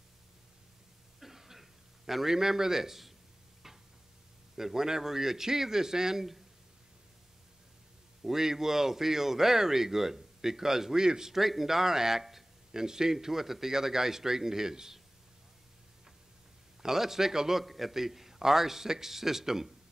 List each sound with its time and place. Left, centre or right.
1.2 s a sound: centre
2.3 s speech: centre
3.6 s tick-tock: centre
4.6 s speech: centre
8.2 s speech: centre
11.3 s a man's voice: centre
16.8 s speech: centre
17.6 s speech: centre